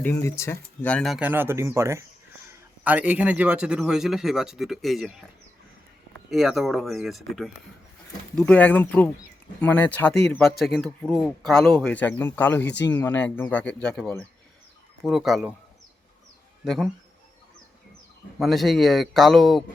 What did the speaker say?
ডিম দিচ্ছে, জানি না কেন এত ডিম পাড়ে। আর এইখানে যে বাচ্চা দুটো হয়েছিল সেই বাচ্চা দুটো এই যে, এই এত বড় হয়ে গেছে দুটোই। দুটো একদম পুরো মানে ছাতির বাচ্চা, কিন্তু পুরো কালো হয়েছে, একদম কালো হিচিং, মানে একদম কাকে যাকে বলে পুরো কালো। দেখুন মানে সেই কালো।